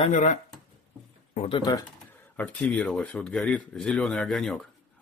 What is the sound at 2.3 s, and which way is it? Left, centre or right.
Speech, left.